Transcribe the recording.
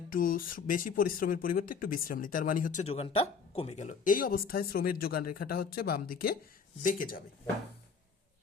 একটু বেশি পরিশ্রমের পরিবর্তে একটু বিশ্রাম নিই, তার মানে হচ্ছে যোগানটা কমে গেল। এই অবস্থায় শ্রমের যোগান রেখাটা হচ্ছে বাম দিকে বেঁকে যাবে।